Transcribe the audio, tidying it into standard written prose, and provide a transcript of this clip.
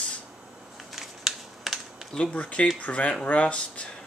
Lubricate, prevent rust.